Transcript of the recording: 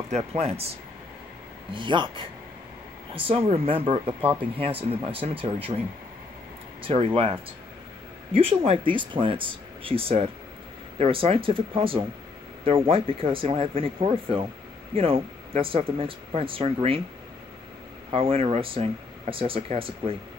Dead plants. Yuck! I suddenly remember the popping hands in my cemetery dream. Terry laughed. You should like these plants, she said. They're a scientific puzzle. They're white because they don't have any chlorophyll. You know, that stuff that makes plants turn green. How interesting, I said sarcastically.